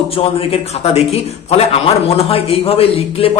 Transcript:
উচ্চ মাধ্যমিকের খাতা দেখি, ফলে আমার মনে হয় এইভাবে লিখলে।